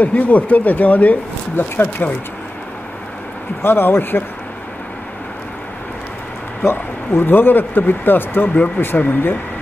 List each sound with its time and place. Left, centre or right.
0.0 s speech: left
1.6 s speech: left
3.6 s speech: left
6.6 s speech: left